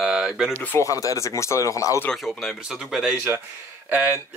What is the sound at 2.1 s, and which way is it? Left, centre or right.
Speech, centre.